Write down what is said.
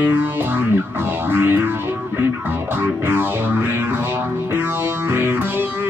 (no speech)